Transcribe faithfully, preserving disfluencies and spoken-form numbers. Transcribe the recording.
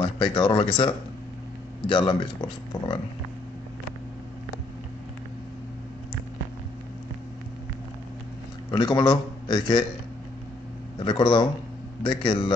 Espectador o lo que sea, ya lo han visto por, por lo menos. Lo único malo es que he recordado de que la